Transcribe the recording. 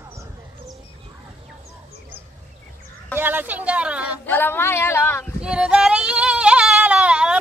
ஏல சிங்காரம் ஏலமா ஏலம். இருகரையே ஏல.